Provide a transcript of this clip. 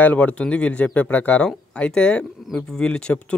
పడుతుంది వీళ్ళు చెప్పే ప్రకారం. అయితే వీళ్ళు చెప్తున్న.